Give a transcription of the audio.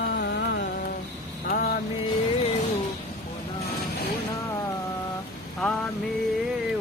आम्ही येऊ पुन्हा पुन्हा, आम्ही.